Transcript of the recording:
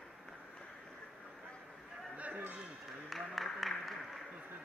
Алексей Евгеньевич, а Иванова-то нету. Кто следующий?